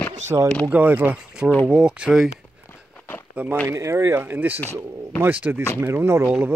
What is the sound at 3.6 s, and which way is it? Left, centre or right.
Speech, right.